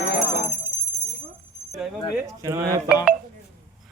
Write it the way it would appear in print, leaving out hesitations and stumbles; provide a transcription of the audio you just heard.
దైవమే. శరణమయ్యప్ప.